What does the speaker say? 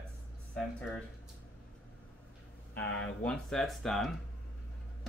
Centered. And once that's done,